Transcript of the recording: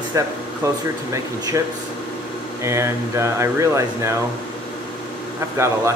Step closer to making chips, and I realize now I've got a lot.